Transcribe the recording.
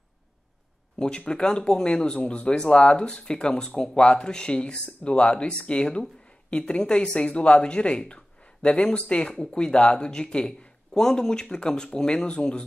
Multiplicando por menos 1 dos dois lados, ficamos com 4x do lado esquerdo e 36 do lado direito. Devemos ter o cuidado de que, quando multiplicamos por menos 1 dos